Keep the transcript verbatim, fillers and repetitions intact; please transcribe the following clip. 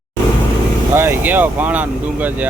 ભાઈ, કેવો પાણાનો ડુંગર છે.